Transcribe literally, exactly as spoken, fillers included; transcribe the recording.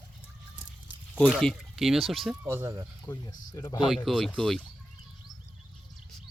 কই কি কি মাছ উঠছে? অজাগার। কই মাছ এটা? কই কই কই?